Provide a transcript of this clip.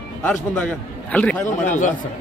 Hours ಬಂದಾಗ ಅಲ್ರಿ. Final ಮಾಡಿಲ್ಲ.